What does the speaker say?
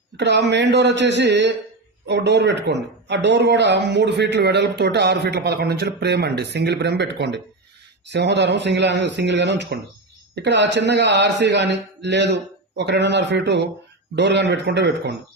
ఇక్కడ main door వచ్చేసి ఒక డోర్ పెట్టుకోండి. ఆ డోర్ కూడా 3 ఫీట్ల వెడల్పుతోటి 6 ఫీట్ల 11 ఇంచుల ఫ్రేమ్ అండి. సింగిల్ ఫ్రేమ్ పెట్టుకోండి. సింహద్వారం సింగిల్గానే ఉంచుకోండి. ఇక్కడ చిన్నగా ఆర్సీ కానీ లేదు ఒక 2.5 ఫీటు డోర్ కానీ పెట్టుకుంటే పెట్టుకోండి.